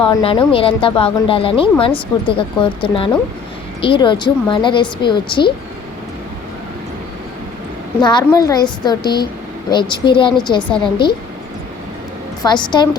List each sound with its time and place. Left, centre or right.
0.0 s speech: left
8.0 s a woman's voice: centre
12.4 s a woman's voice: centre